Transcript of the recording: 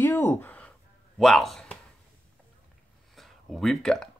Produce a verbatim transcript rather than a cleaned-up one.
You? Well, we've got